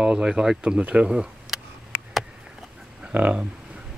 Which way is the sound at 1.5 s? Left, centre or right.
Centre.